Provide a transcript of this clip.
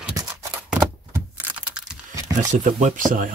I said that website.